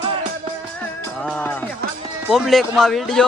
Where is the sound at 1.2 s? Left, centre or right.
Centre.